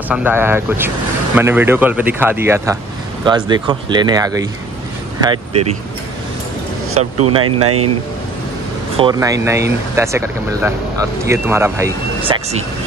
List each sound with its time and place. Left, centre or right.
0.1 s speech: centre
7.4 s speech: right
8.9 s speech: centre